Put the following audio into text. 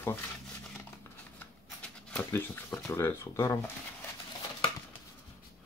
Отлично сопротивляется ударам.